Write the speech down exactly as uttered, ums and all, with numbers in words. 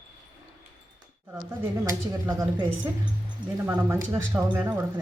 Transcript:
తర్వాత దీన్ని మంచిగా ఇట్లా కలిపేసి దీన్ని మనం మంచిగా స్టవ్ మీద ఉడకని.